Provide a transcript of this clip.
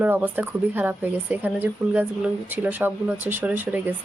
অবস্থা খুবই খারাপ হয়ে গেছে। এখানে যে ফুল গাছগুলো ছিল সবগুলো হচ্ছে সরে সরে গেছে।